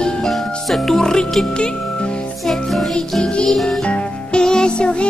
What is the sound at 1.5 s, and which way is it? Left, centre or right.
Speech, centre.